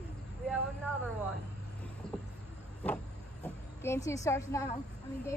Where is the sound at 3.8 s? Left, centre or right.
Centre.